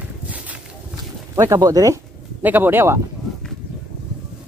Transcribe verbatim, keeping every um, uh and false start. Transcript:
Oy, kabo dire. Nay kabo dire wa.